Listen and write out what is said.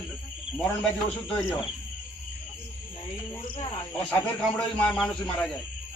মরণব্যাধি ওষুধ তৈরি হয়। আবার সাপের কামড়েই মানুষই মারা যায়।